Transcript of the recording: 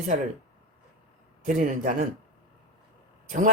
제사를 드리는 자는 정말.